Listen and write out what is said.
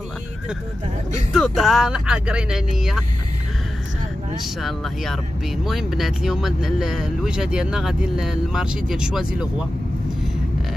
الدودان حاقرين عليا. ان شاء الله. ان شاء الله يا ربي. المهم بنات، اليوم الوجهة ديالنا غادي لل marché ديال Choisy-le-Roi.